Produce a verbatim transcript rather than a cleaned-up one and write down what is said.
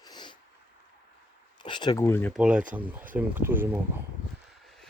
Szczególnie polecam tym, którzy mogą.